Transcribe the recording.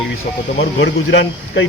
મેળવી શકો? તમારું ઘર ગુજરાન કઈ?